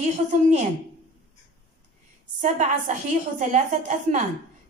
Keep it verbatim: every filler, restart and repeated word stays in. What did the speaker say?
وثمنين، سبعة صحيح وثلاثة أثمان.